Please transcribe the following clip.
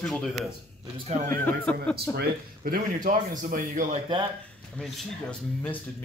People do this. They just kind of lean away from it and spray it. But then when you're talking to somebody, you go like that. I mean, she just misted me.